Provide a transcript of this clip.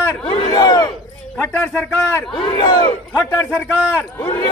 खट्टर सरकार, खट्टर सरकार।